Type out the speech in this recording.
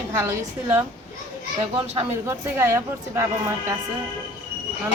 ভালোই ছিলাম, তখন স্বামীর ঘর থেকে আইয়া পড়ছি বাবা মার কাছে।